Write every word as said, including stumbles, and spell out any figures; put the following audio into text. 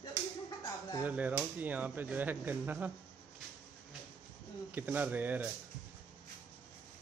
इधर ले रहा हूँ कि यहाँ पे जो है गन्ना कितना रेयर है।